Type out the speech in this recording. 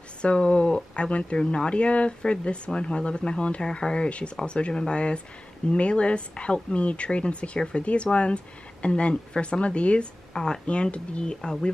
So I went through Nadia for this one, who I love with my whole entire heart. She's also Jimin bias. Maelys helped me trade and secure for these ones. And then for some of these, and the We